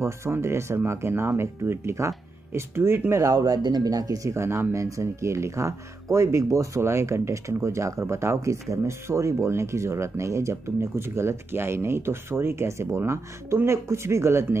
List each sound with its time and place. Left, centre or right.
0.0 s speech: right
3.3 s speech: right